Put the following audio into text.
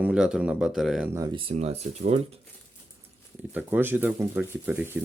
Акумуляторна батарея на 18 вольт. І також йде в комплекті перехідник.